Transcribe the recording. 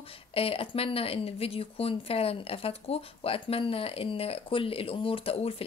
أتمنى ان الفيديو يكون فعلا افادكم، وأتمنى ان كل الأمور تقول في.